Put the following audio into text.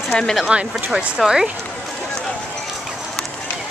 10-minute line for Toy Story.